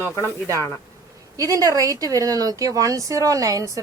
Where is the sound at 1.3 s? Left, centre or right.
Right.